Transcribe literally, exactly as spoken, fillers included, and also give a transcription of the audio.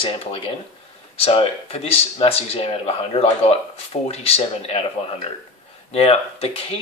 Example again. So for this maths exam out of a hundred, I got forty-seven out of one hundred. Now, the key